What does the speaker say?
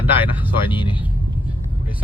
ได้นะซอยนี้นี่